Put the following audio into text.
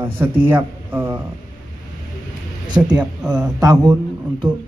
Setiap tahun untuk.